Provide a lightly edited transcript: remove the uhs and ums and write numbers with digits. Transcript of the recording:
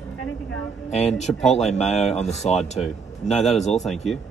Anything else? And chipotle mayo on the side too. No, that is all, thank you.